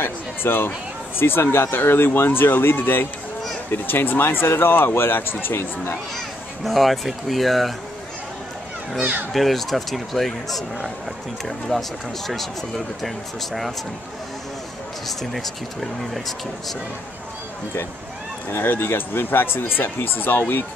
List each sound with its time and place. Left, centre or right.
0.0 s speech: left
6.6 s speech: centre
9.3 s speech: centre
11.7 s speech: centre
12.3 s speech: centre
15.0 s speech: centre
18.5 s speech: left